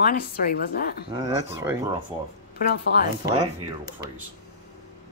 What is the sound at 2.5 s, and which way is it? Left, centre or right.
Speech, left.